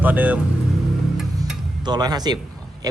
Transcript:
ตัวเดิม ตัว 150